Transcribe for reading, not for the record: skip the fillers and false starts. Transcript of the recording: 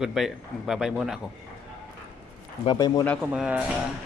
Goodbye, magbabay muna ako. Magbabay muna ako, mga.